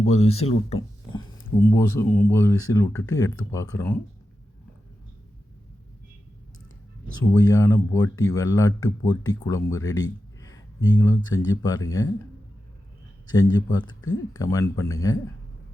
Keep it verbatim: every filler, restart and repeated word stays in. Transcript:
ஒம்பது விசில் விட்டோம். ஒம்பது ஒம்பது விசில் விட்டுட்டு எடுத்து பார்க்குறோம். சுவையான போட்டி, வெள்ளாட்டு போட்டி குழம்பு ரெடி. நீங்களும் செஞ்சு பாருங்கள். செஞ்சு பார்த்துட்டு கமெண்ட் பண்ணுங்கள்.